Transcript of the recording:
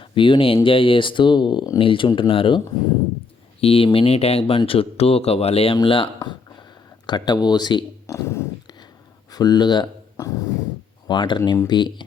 వ్యూని ఎంజాయ్ చేస్తూ నిల్చుంటున్నారు. ఈ mini tank bund చుట్టూ ఒక వలయంలా కట్టబోసి ఫుల్గా వాటర్ నింపి.